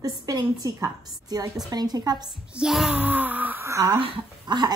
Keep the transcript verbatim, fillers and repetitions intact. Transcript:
The spinning teacups. Do you like the spinning teacups? Yeah. Uh, I